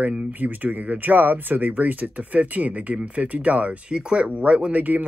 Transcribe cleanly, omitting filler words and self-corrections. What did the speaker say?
And he was doing a good job, so they raised it to 15. They gave him $50. He quit right when they gave him